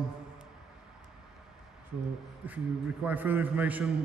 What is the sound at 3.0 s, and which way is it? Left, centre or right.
Speech, centre.